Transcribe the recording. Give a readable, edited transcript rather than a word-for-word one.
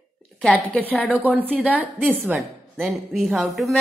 Cat का shadow कौन सी था? This one. Then we have to